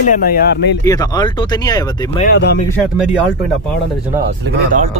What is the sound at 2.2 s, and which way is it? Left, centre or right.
Speech, left.